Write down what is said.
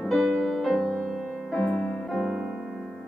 (no speech)